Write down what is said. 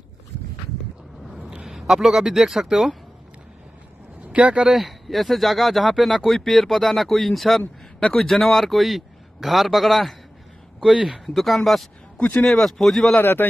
आप लोग अभी देख सकते हो। क्या करें, ऐसे जगह जहाँ पे ना कोई पेड़ पौधा, ना कोई इंसान, ना कोई जानवर, कोई घर बगड़ा, कोई दुकान, बस कुछ नहीं, बस फौजी वाला रहता है।